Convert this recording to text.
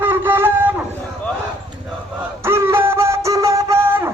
ইনকিলাব জিন্দাবাদ, জিন্দাবাদ।